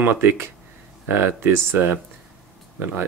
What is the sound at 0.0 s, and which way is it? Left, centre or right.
Speech, right.